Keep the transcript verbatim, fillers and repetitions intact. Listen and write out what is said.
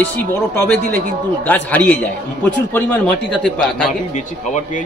বেশি বড় টবে দিলে কিন্তু গাছ হারিয়ে যায়, প্রচুর পরিমাণ মাটি তাতে থাকে, বেশি খাবার পেয়ে।